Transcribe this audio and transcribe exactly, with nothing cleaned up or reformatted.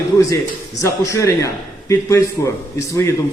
Друзі, за поширення, підписку і свої думки.